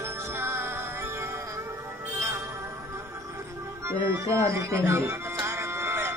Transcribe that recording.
ಇವರು ವಿಕ್ರಮಾದಿತ್ಯ.